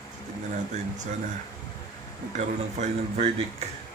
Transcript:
So, tignan natin. Sana magkaroon ng final verdict.